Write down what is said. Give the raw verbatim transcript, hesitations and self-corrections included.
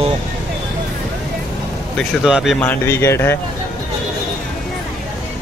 देख सकते हो आप, ये मांडवी गेट है।